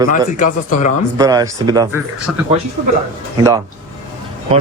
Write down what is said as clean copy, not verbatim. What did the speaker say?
15К за 100 грам? Збираєш собі, да. Що ти хочеш, вибираєш? Да.